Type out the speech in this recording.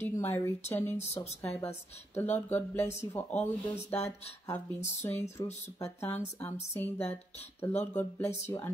My returning subscribers. The Lord God bless you. For all those that have been sowing through super thanks, I'm saying that the Lord God bless you and